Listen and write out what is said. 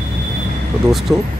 तो दोस्तों,